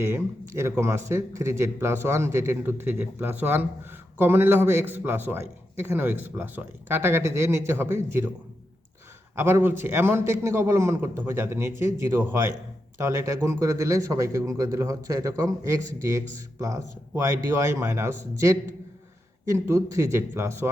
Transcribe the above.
এরকম আছে, three z plus one, z into three z plus one, common নিলে হবে x plus Y, এখানেও x plus Y, কাটাকাটি দিয়ে নিচে হবে জিরো। আবার বলছি, এমন টেকনিক অবলম্বন করতে হবে যাতে নিচে জিরো হয়। তাহলে এটা গুণ করে দিলে, সবাইকে গুণ করে দিলে হচ্ছে এরকম, x dx plus y dy minus z into three z plus.